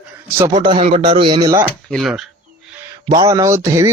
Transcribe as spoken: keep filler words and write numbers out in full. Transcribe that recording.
Support ಹೆಂಗ್ ಕೊಟ್ಟಾರು ಏನಿಲ್ಲ. ಇಲ್ಲಿ ನೋಡ್ರಿ, ಭಾಳ ನಾವು ಹೆವಿ.